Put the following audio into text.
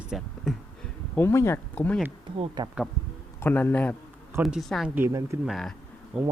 ผมไม่อยากโต้กลับกับคนนั้นนะครับ คนที่สร้างเกมนั้นขึ้นมาผม